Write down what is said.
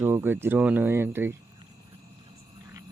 જો ગજરોના એન્ટ્રી.